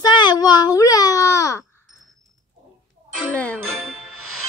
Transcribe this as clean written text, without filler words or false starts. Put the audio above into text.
真係哇，好靚啊，好靚啊！